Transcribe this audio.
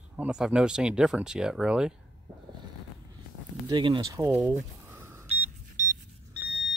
I don't know if I've noticed any difference yet, really. Digging this hole.